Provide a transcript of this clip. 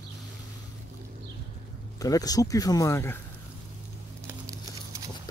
Ik kan er lekker soepje van maken. Of